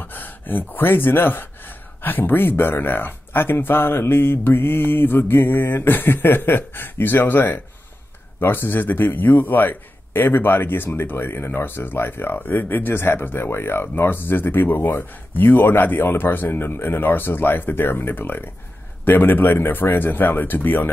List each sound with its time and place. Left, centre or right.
0.0 s a man's voice: left